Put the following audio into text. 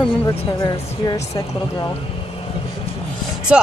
Remember Carebears, you're a sick little girl. So